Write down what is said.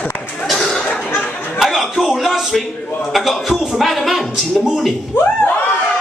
I got a call last week. I got a call from Adam Ant in the morning.